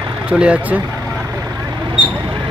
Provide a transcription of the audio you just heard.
চলে যাচ্ছে।